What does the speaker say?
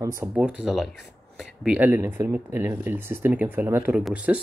And support the life. بيقلل ال systemic inflammatory process.